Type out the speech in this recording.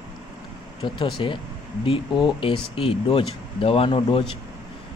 ચોથો છે DOSE, dose, દવાનો ડોઝ.